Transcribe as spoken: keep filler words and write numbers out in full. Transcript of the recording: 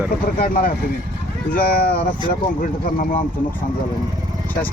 पत्र काढणार आहे तुम्ही, तुझ्या रस्त्याच्या कॉन्क्रीट करण्यामुळे आमचं नुकसान झालं. शासकीय.